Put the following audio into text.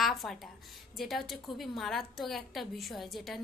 ফাটা, যেটা হচ্ছে খুবই মারাত্মক একটা বিষয়, যেটা।